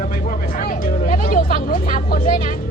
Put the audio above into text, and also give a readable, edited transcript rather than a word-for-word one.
ทำไมพ่อไปหาไม่เจอเลย แล้วไปอยู่ฝั่งนู้นสามคนด้วยนะ